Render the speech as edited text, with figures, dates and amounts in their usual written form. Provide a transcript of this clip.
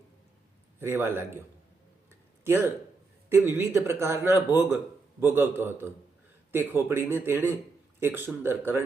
રહેવા લાગ્યો. ત્યાં તે વિવિધ પ્રકારના ભોગ ભોગવતો હતો. તે ખોપડીને તેણે એક સુંદર કરંટ.